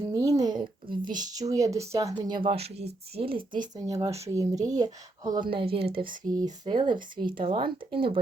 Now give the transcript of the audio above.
Зміни віщує досягнення вашої цілі, здійснення вашої мрії. Головне — вірити в свої сили, в свій талант і не боятися.